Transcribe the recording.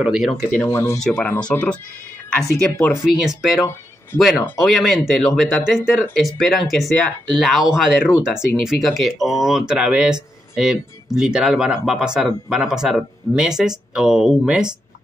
Pero dijeron que tienen un anuncio para nosotros. Así que por fin espero. Bueno, obviamente los beta testers esperan que sea la hoja de ruta. Significa que otra vez, literal, van a pasar meses o un mes.